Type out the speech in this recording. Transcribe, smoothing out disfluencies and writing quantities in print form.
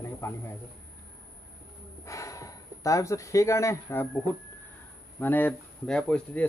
এনেকৈ পানী হৈ আছে। তাৰপিছত সেইকাৰণে বহুত মানে বেয়া পৰিস্থিতি।